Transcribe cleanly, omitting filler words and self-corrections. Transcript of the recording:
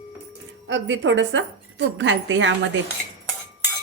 अगदी थोडंसं तूप घालते ह्यामध्ये.